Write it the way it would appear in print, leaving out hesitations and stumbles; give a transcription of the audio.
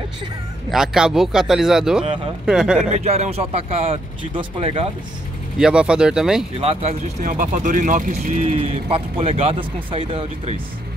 Acabou o catalisador. Uhum. O intermediário é um JK de 2 polegadas. E abafador também? E lá atrás a gente tem um abafador inox de 4 polegadas com saída de 3.